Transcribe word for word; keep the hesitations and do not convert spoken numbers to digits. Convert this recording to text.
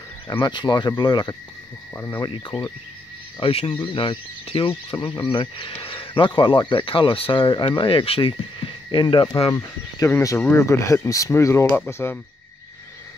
A much lighter blue, like a, I don't know what you'd call it, ocean blue, no, teal, something, I don't know. And I quite like that colour, so I may actually end up um, giving this a real good hit and smooth it all up with um,